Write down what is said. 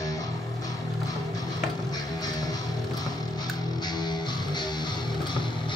(no speech)